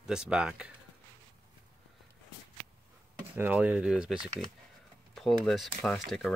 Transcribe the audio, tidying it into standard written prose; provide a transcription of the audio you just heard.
this back. And all you have to do is basically pull this plastic around.